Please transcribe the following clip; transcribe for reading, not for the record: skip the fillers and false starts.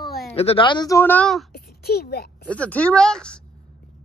It's a dinosaur now? It's a T-Rex. It's a T-Rex?